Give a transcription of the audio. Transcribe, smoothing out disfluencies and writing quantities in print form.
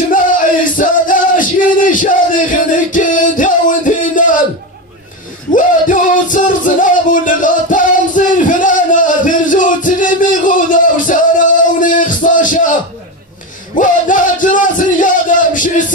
Jmaɛ isadac yini cadiɣ nekki d awen-d-ilan. Wadu terẓen abu lɣaṭam ẓin flana terzu tɣimi ɣuda usarawen ixṣaca. Wada ǧras ryaḍ amci.